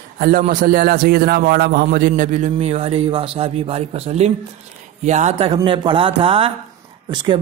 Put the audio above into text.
अल्लाहुम्मा सल्ली अला सय्यिदना मौलाना मुहम्मदिन नबील उम्मी व अलैहि व अस्हाबिही बारिक वसल्लम। यहाँ तक हमने पढ़ा था। उसके।